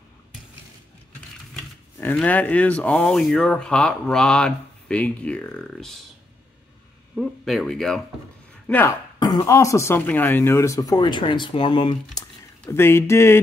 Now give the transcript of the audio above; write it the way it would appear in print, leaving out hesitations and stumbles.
And that is all your Hot Rod figures. Oop, there we go. Now, also something I noticed before we transform them, they did